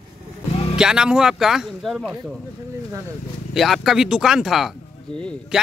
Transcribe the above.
क्या नाम हुआ आपका? इंदर महतो। ये आपका भी दुकान था? जी। क्या?